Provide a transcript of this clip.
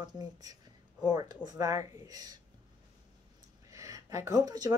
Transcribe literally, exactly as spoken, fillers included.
Wat niet hoort of waar is. Nou, ik hoop dat je wat